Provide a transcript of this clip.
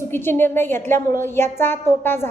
चुकीचे निर्णय घेतल्यामुळं याचा तोटा झाला.